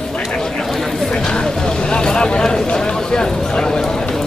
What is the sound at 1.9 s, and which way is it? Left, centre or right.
Vehicle, left.